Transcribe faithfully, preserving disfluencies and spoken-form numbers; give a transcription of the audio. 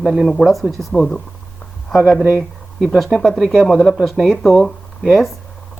ನಲ್ಲಿನೂ ಕೂಡ ಸೂಚಿಸ್ಬೋದು. ಹಾಗಾದರೆ ಈ ಪ್ರಶ್ನೆ ಪತ್ರಿಕೆಯ ಮೊದಲ ಪ್ರಶ್ನೆ ಇತ್ತು, ಎಸ್.